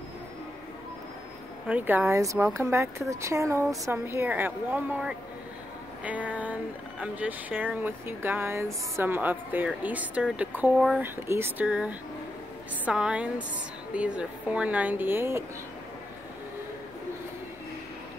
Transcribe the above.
Hey guys, welcome back to the channel. So I'm here at Walmart and I'm just sharing with you guys some of their Easter decor, Easter signs. These are $4.98.